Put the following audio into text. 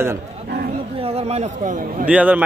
দেন। 2000 minus করা যাবে। 2000।